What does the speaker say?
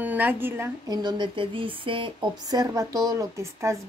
águila en donde te dice: observa todo lo que estás